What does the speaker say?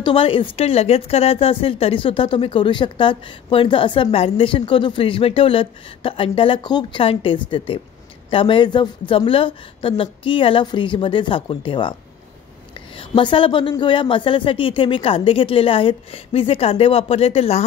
तुम्हाला इन्स्टंट लगेच करायचं असेल तरीसुद्धा तुम्ही करू शकतात, पण जर असं मॅरिनेशन करून फ्रीजमध्ये ठेवलं तर अंड्याला खूप छान टेस्ट येते. त्यामुळे जर जमलं तर नक्की याला फ्रीजमध्ये झाकून ठेवा. मसाला बनवून घेऊया. मसाल्यासाठी इथे मी कांदे घेतलेले आहेत. मी जे कांदे वापरले ते लहान.